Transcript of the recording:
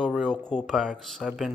Real cool packs. I've been